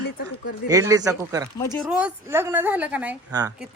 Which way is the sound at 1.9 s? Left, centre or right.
Centre.